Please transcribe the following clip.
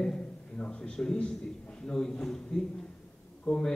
I nostri solisti, noi tutti, come.